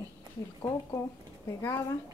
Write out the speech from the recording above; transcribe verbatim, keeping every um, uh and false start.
El coco pegada.